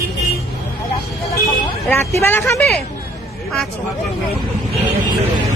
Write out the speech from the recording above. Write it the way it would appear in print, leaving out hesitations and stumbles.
রাত্রিবেলা খাবে? আচ্ছা।